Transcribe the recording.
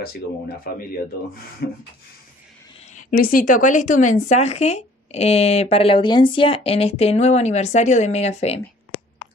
Casi como una familia todo. Luisito, ¿cuál es tu mensaje para la audiencia en este nuevo aniversario de Mega FM?